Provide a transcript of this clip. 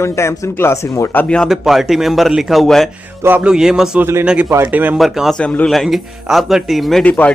Times in classic mode. अब यहाँ पे पार्टी मेंबर लिखा हुआ है, तो आप लोग ये मत सोच लेना कि पार्टी मेंबर कहाँ से हम लोग लाएंगे, आपका टीममेट ही पार्टी।